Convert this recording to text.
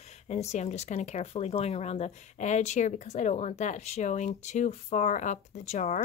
And see, I'm just kind of carefully going around the edge here because I don't want that showing too far up the jar.